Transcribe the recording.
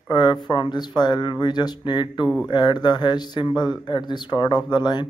From this file we just need to add the hash symbol at the start of the line.